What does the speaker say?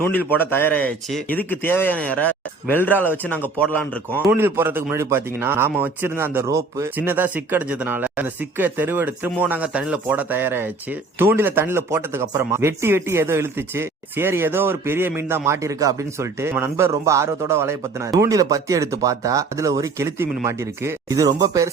தூண்டில் போட தயாராயாச்சு. இதுக்கு தேவையான இறை வெல்றால வச்சு நாங்க போடலாம்னு இருக்கோம். தூண்டில் போடுறதுக்கு முன்னாடி பாத்தீங்கன்னா நாம வச்சிருந்த அந்த ரோப்பு சின்னதா சிக்கடைஞ்சதுனால அந்த சிக்க தெருவெடுத்து திரும்பவும் நாங்க தண்ணியில போட தயாராயாச்சு. தூண்டில தண்ணியில போட்டதுக்கு அப்புறமா வெட்டி வெட்டி ஏதோ இழுத்துச்சு. சரி ஏதோ ஒரு பெரிய மீன் தான் மாட்டிருக்கு அப்படின்னு சொல்லிட்டு நம்ம நண்பர் ரொம்ப ஆர்வத்தோட வலைய பத்தினார். தூண்டில பத்தி எடுத்து பார்த்தா அதுல ஒரு கெளுத்தி மீன் மாட்டிருக்கு. இது ரொம்ப பெருசா.